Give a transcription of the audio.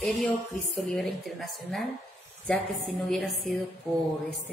Ministerio Cristo Libera Internacional, ya que si no hubiera sido por este